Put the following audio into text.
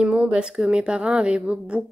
Parce que mes parents avaient beaucoup.